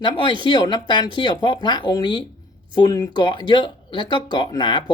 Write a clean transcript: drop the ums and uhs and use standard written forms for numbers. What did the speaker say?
น้ำอ้อยเคี่ยวน้ำตาลเคี่ยวเพราะพระองค์นี้ฝุ่นเกาะเยอะและก็เกาะหนา